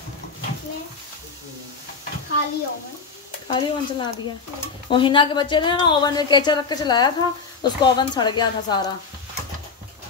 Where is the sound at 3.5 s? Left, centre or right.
Centre.